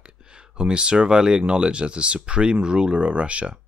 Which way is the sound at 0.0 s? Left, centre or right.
Right.